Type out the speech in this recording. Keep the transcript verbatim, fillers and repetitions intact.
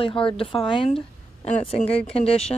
Really hard to find, and it's in good condition.